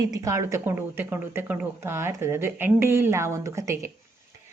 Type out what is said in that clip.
ರೀತಿ ಕಾಳು ತಕೊಂಡು ತಕೊಂಡು ತಕೊಂಡು ಹೋಗ್ತಾ ಇರ್ತದೆ. ಅದು ಎಂಡೇ ಇಲ್ಲ ಆ ಒಂದು ಕತೆಗೆ.